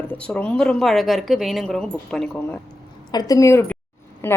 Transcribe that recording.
So ரொம்ப ரொம்ப அழகாக இருக்குது. வேணுங்கிறவங்க புக் பண்ணிக்கோங்க. அடுத்துமே ஒரு. அண்ட்.